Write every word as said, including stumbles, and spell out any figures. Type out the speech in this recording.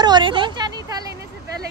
हो रहे थे। सोचा नहीं था लेने से पहले।